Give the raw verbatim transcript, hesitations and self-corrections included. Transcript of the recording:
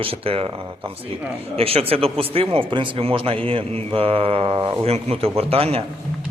Залишити е, там слід. Якщо це допустимо, в принципі, можна і е, увімкнути обертання.